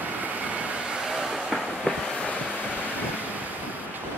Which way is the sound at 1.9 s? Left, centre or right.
Left.